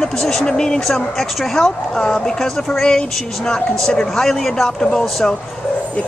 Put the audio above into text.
A position of needing some extra help because of her age. She's not considered highly adoptable, so if